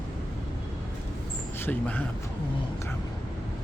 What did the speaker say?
ศรีมหาโพธิ์ครับ